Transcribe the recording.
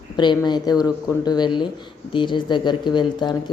ప్రేమ అయితే ఉరుక్కుంటూ వెళ్ళి ధీరజ్ దగ్గరికి వెళ్తానికి.